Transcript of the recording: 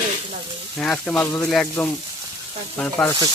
হ্যাঁ, আজকে মাছ ভাজলে একদম মানে পারফেক্ট।